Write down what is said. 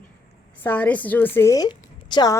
సారీస్ చూసి.